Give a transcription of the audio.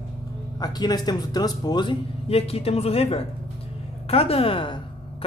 Aqui nós temos o transpose e aqui temos o reverb. Cada